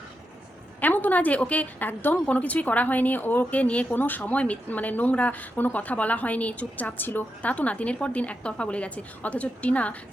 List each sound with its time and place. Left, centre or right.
0.8 s speech: left
2.2 s speech: left
7.5 s a woman's voice: left